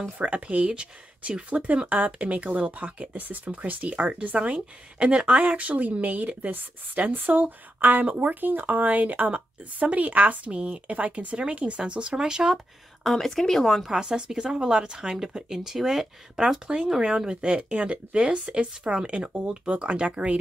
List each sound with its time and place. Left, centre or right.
0.2 s speech: right; by 12.5 s centre
13.0 s speech: centre
13.8 s speech: centre
16.6 s speech: right